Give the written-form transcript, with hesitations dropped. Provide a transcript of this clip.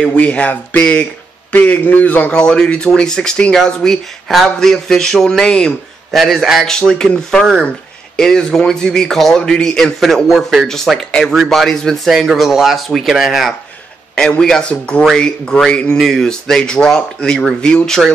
We have big, big news on Call of Duty 2016, guys. We have the official name that is actually confirmed. It is going to be Call of Duty Infinite Warfare, just like everybody's been saying over the last week and a half. And we got some great, great news. They dropped the reveal trailer.